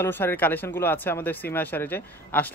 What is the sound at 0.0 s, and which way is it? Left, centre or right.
Speech, centre.